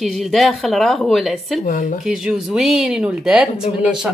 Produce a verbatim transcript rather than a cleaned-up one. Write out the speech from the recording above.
كيجي لداخل راه هو العسل، كيجيو زوينين ولداد. نتمنى ان شاء.